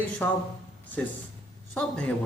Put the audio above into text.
সব শেষ, সব ভেঙে পড়ে।